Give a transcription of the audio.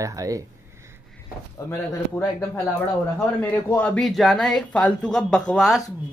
हाय। और मेरा घर पूरा एकदम फैलावड़ा हो रहा है और मेरे को अभी जाना है एक फालतू का बकवास।